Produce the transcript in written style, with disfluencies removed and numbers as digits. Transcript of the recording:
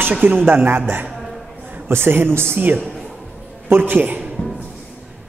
Acha que não dá nada. Você renuncia. Por quê?